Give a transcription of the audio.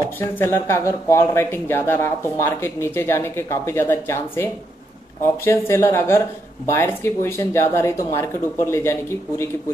Option seller का अगर call writing ज़्यादा रहा तो मार्केट नीचे जाने के काफ़ी ज़्यादा चांस है। ऑप्शन सेलर अगर बायर्स की पोजीशन ज़्यादा रही तो मार्केट ऊपर ले जाने की पूरी की पूरी।